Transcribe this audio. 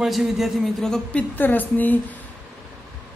છે વિદ્યાર્થી મિત્રો? તો પિત્તરસની.